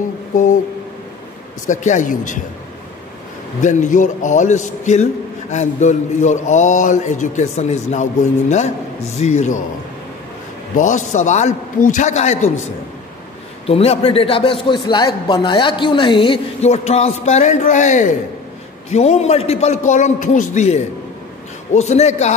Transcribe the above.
को इसका क्या यूज है? Then your all skill and your all education is now going in a zero. बहुत सवाल पूछा का है तुमसे, तुमने अपने डेटाबेस को इस लायक बनाया क्यों नहीं कि वो ट्रांसपेरेंट रहे? क्यों मल्टीपल कॉलम ठूस दिए? उसने कहा।